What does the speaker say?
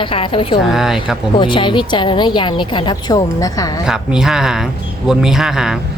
นะคะท่านผู้ชม ใช่ครับผม โปรดใช้วิจารณญาณในการรับชมนะคะ ครับมี 5 หาง วนมี 5 หาง